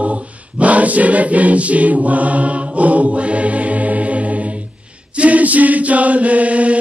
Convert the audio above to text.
Bashele fye nshiwa, owe. Cinshi cale.